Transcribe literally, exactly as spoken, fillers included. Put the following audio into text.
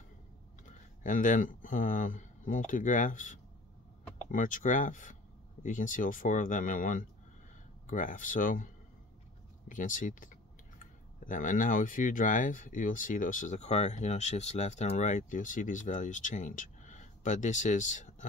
And then um, multigraphs, merge graph, you can see all four of them in one graph. So you can see them. And now if you drive, you'll see those as the car, you know, shifts left and right, you'll see these values change. But this is